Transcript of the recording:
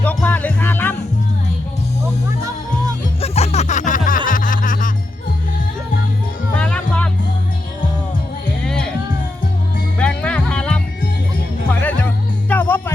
ยกผ้าหรือคาล่ำ คาล่ำพร้อม โอเค แบ่งมาคาล่ำ ขอได้เดี๋ยวเจ้าบ่ไป